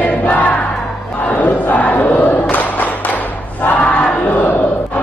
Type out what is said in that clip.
Salut, salut, salut.